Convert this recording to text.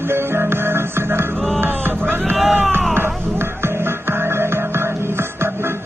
Jangan senang dulu semuanya. Ada yang manis tapi.